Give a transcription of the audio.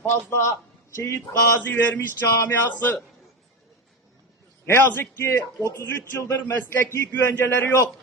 Fazla şehit gazi vermiş camiası. Ne yazık ki 33 yıldır mesleki güvenceleri yok.